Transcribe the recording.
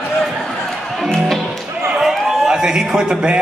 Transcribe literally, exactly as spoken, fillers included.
I think he quit the band.